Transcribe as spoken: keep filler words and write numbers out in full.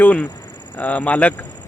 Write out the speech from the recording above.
घेऊन अ, मालक.